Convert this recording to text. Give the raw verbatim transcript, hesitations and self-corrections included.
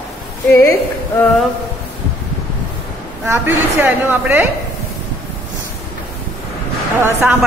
એક આપેલું છે, એનું આપણે સાંભળ.